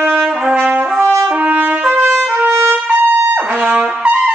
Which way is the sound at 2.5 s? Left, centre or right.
Right.